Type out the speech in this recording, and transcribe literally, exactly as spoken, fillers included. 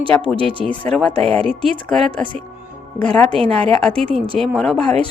पूजेची सर्व तयारी तीच करत असे. घरात येणाऱ्या अतिथींचे मनोभावे.